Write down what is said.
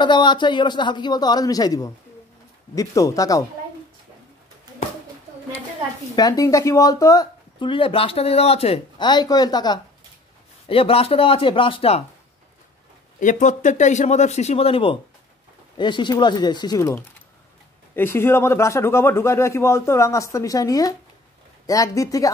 দেওয়া আছে ইয়েলোর সাথে হালকা কি বলতো অরেঞ্জ মিশাই দিব। দীপ্ত তাকাও, পেন্টিংটা কি বলতো তুলি যে ব্রাশটা দিয়ে দেওয়া আছে, এই কোয়েল তাকা, এই যে ব্রাশটা দেওয়া আছে, ব্রাশটা এই যে প্রত্যেকটা ইসের মধ্যে শিশির মধ্যে নিব, এই যে শিশিগুলো আছে, যে শিশিগুলো, এই শিশিগুলোর মধ্যে ব্রাশটা ঢুকাবো, ঢুকাই ঢুকাই কি বলতো রং আস্তে মিশাই নিয়ে একদিক থেকে।